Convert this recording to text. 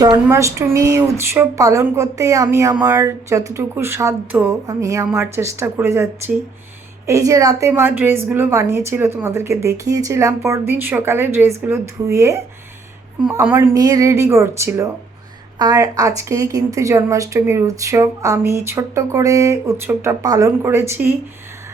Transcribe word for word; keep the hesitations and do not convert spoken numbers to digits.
জন্মাষ্টমী উৎসব পালন করতে আমি আমার যতটুকু সাধ্য আমি আমার চেষ্টা করে যাচ্ছি। এই যে রাতে মা ড্রেসগুলো বানিয়েছিল, তোমাদেরকে দেখিয়েছিলাম। পরদিন সকালে ড্রেসগুলো ধুয়ে আমার মেয়ে রেডি করছিল। আর আজকেই কিন্তু জন্মাষ্টমীর উৎসব, আমি ছোট্ট করে উৎসবটা পালন করেছি।